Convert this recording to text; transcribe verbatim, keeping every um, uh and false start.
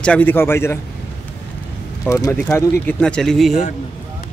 चाबी दिखाओ भाई ज़रा, और मैं दिखा दूं कि कितना चली हुई है।